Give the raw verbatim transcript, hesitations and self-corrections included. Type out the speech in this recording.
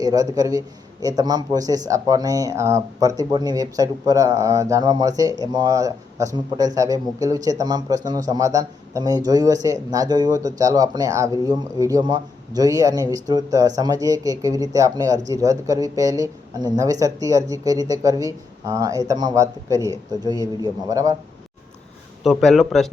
એ રદ કરવી, એ તમામ પ્રોસેસ આપણને ભરતી બોર્ડની વેબસાઇટ ઉપર જાણવા મળશે. એમાં હસમુખ પટેલ સાહેબે મૂકેલું છે તમામ પ્રશ્નોનું સમાધાન. તમે જોયું હશે, ના જોયું હોય તો ચાલો આપણે આ વિડીયો વિડીયોમાં જોઈએ અને વિસ્તૃત સમજીએ કે કેવી રીતે આપણે અરજી રદ કરવી પહેલી અને નવેસરથી અરજી કઈ રીતે કરવી, એ તમામ વાત કરીએ. તો જોઈએ વિડીયોમાં, બરાબર. તો પહેલો પ્રશ્ન.